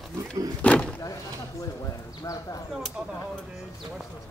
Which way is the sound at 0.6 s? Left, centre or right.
Centre.